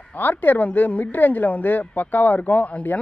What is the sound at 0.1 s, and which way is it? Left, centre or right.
Speech, left.